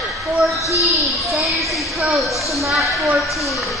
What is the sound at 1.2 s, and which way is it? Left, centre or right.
Speech, centre.